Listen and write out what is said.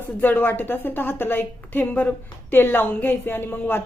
जड वाटत असेल तर हाताला एक थेंबर तेल लावून घ्यायचे आणि मग.